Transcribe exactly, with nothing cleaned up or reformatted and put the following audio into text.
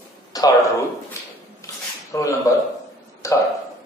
Third rule, rule number third.